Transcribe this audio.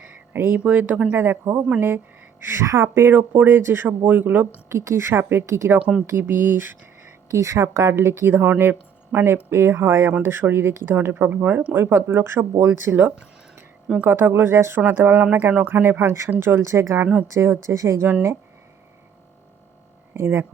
আর এই বইয়ের দোকানটা দেখো, মানে সাপের ওপরে যেসব বইগুলো, কী কী সাপের কী কী রকম কী বিষ, কী সাপ কাটলে কী ধরনের মানে এ হয়, আমাদের শরীরে কী ধরনের প্রবলেম হয়, ওই ভদ্রলোক সব বলছিল। আমি কথাগুলো জাস্ট শোনাতে পারলাম না, কেন ওখানে ফাংশন চলছে, গান হচ্ছে সেই জন্যে। এই দেখো।